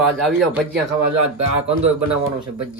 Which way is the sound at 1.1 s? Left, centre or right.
Right.